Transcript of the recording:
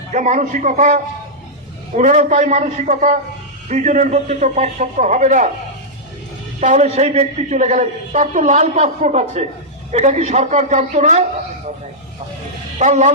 যা মানসিকতা, ওনারও তাই মানসিকতা, দুইজনের মধ্যে তো পার্থক্য হবে না। তাহলে সেই ব্যক্তি চলে গেলেন, তার তো লাল পাসপোর্ট আছে, এটা কি সরকার জানতো না? তার লাল